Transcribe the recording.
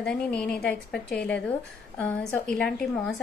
అని నేనైతే ఎక్స్పెక్ట్ చేయలేదు. సో ఇలాంటి మోసాలు.